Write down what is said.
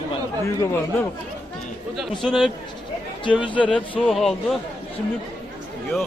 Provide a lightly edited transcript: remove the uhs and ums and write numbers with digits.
Büyükoba'nın değil mi? Bu sene hep cevizler hep soğuk aldı. Şimdi Yok.